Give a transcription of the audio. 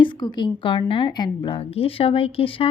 Cooking corner and ব্লগে সবাইকে।